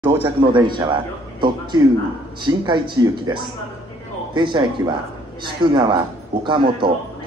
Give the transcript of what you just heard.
到着の電車は特急新開地行きです。停車駅は宿川、岡本。